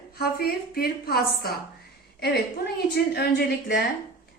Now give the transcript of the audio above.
Hafif bir pasta. Evet, bunun için öncelikle